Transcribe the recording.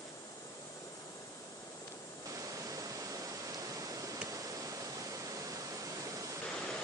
(no speech)